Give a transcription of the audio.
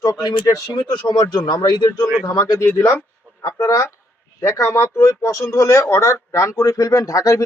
Stock limited, সীমিত সময়ের জন্য আমরা ঈদের জন্য ধামাকা দিয়ে দিলাম। আপনারা দেখা মাত্রই পছন্দ হলে অর্ডার ডান করে ফেলবেন। ঢাকার।